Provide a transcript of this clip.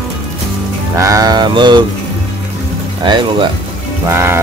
Lá mơ. Đấy mọi người. Và.